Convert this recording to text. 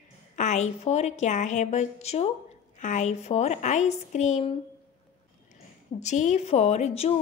I for क्या है बच्चों? I for ice cream. J for juice.